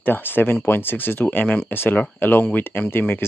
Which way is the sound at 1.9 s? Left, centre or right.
Left.